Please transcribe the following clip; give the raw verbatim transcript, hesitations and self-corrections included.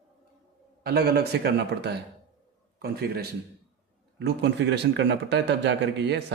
अलग अलग से करना पड़ता है configuration, loop configuration करना पड़ता है, तब जा कर के ये।